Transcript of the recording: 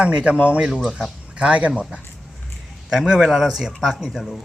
เนี่ยจะมองไม่รู้หรอกครับ คล้ายกันหมดนะ แต่เมื่อเวลาเราเสียบปลั๊กนี่จะรู้